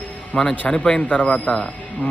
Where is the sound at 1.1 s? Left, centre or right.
Left.